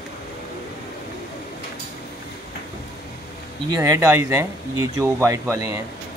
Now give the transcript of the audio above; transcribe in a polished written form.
ये red eyes हैं, ये जो वाइट वाले हैं।